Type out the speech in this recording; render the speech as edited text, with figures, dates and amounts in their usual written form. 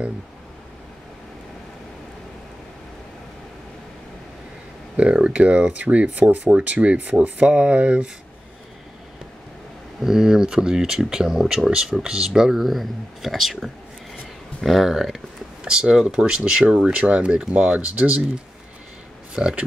There we go. 38442845. And for the YouTube camera, which always focuses better and faster. All right. So the portion of the show where we try and make Moggs dizzy. Factory.